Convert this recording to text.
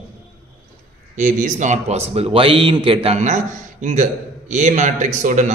AB is not possible. ஒய்ன்னு கேட்டாங்கன்னா இங்கே ஏ மேட்ரிக்ஸோட.